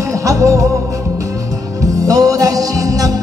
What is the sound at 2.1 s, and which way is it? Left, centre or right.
Music, right.